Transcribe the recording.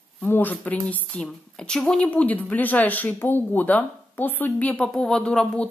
Может принести. Чего не будет в ближайшие полгода по судьбе, по поводу работы?